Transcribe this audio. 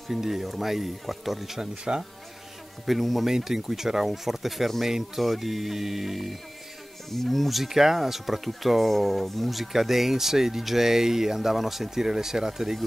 Quindi ormai 14 anni fa, proprio in un momento in cui c'era un forte fermento di musica, soprattutto musica dance, i DJ andavano a sentire le serate dei